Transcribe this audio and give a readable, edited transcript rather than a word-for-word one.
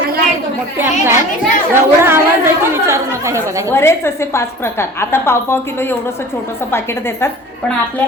मोठे अक्का आहे. एवढा आवाज आहे की विचारू नका. हे बघा, बरेच असे पाच प्रकार. आता पाव पाव किलो एवढंसं छोटंसं पाकिट देतात, पण आपल्या.